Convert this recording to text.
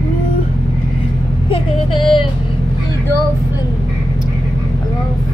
Dolphin.